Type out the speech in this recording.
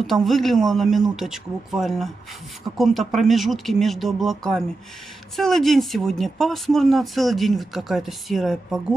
Там выглянула на минуточку буквально, в каком-то промежутке между облаками. Целый день сегодня пасмурно, целый день вот какая-то серая погода.